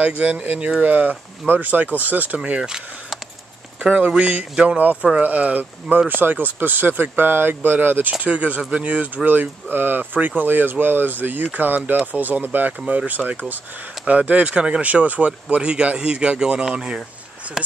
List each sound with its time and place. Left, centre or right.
0.0 s speech: right
4.1 s speech: right
5.2 s speech: right
8.1 s speech: right